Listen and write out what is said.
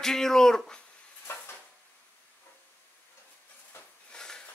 Prietenilor.